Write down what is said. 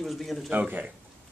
Was being attended. Okay.